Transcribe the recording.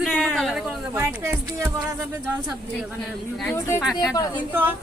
White paste দিয়ে করা যাবে, জল ছাপ দিয়ে, মানে কিন্তু।